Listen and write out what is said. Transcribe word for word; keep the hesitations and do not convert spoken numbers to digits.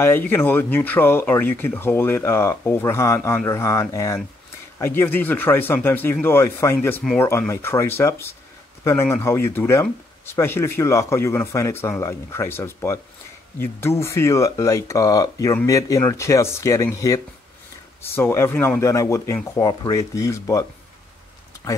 Uh, you can hold it neutral, or you can hold it uh, overhand, underhand, and I give these a try sometimes, even though I find this more on my triceps, depending on how you do them. Especially if you lock out, you're gonna find it's on your triceps, but you do feel like uh, your mid-inner chest getting hit. So every now and then I would incorporate these, but I